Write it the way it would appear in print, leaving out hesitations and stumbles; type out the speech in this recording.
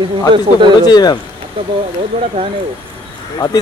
आतिश को फोटो चाहिए मैम। आपका बहुत बड़ा फैन है वो। आतिश।